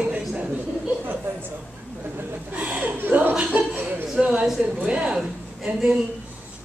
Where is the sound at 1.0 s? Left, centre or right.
Right.